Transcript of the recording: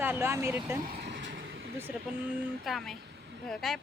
चाललो आम्ही रिटर्न, दुसरं पण काम आहे. काय.